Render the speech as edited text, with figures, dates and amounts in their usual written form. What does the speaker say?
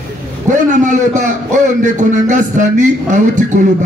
Mpo na maloba oyo ndeko na nga Stani auti koloba.